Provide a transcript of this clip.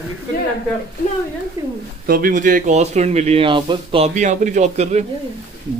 तो अभी मुझे एक और स्टूडेंट मिली है यहाँ पर, तो आप भी यहाँ पर ही जॉब कर रहे हो?